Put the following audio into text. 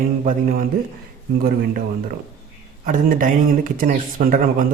Dining பார்த்திங்கன்னா வந்து இங்கே ஒரு விண்டோ வந்துடும். அடுத்து இந்த டைனிங் வந்து கிச்சன் ஆக்சஸ் பண்ணுற நமக்கு வந்து.